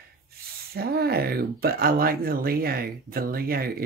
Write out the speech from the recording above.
So, but I like the Leo. The Leo